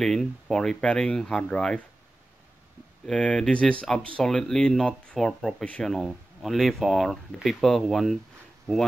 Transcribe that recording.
For repairing hard drive. This is absolutely not for professional, only for the people who want.